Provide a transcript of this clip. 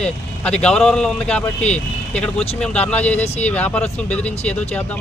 అది గౌరవంలో ఉంది కాబట్టి ఇక్కడికి వచ్చి మేము ధర్నా చేసేసి వ్యాపారస్తులను బెదిరించి ఏదో చేద్దాం.